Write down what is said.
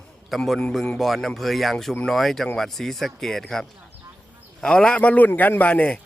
ตำบลบึงบอนอำเภอยางชุมน้อยจังหวัดศรีสะเกษครับ เอาละมาลุ้นกันบาเนี่ย